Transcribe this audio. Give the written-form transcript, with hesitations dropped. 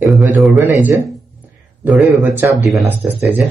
এভাবে ধরবেন, এই যে ধরে এভাবে চাপ দিবেন আস্তে আস্তে, এই যে।